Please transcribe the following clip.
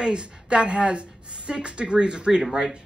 Space that has 6 degrees of freedom, right?